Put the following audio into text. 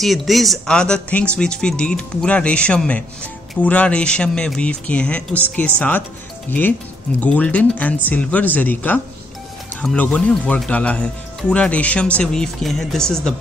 These are the things which we did. पूरा रेशम में वीव किए हैं, उसके साथ ये golden and silver जरी का हम लोगों ने वर्क डाला है, पूरा रेशम से वीव किए हैं। This is the